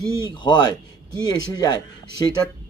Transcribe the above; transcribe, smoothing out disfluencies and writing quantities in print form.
কি হয়, কি এসে যায় সেটা।